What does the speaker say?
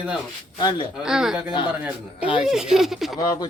ആണല്ലേ? ഞാൻ പറഞ്ഞായിരുന്നു. ആ, ശരി. അപ്പോൾ.